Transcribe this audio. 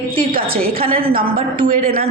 ব্যক্তির কাছে। এখানে নাম্বার 2 এর।